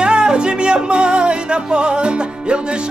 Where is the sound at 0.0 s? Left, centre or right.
Right.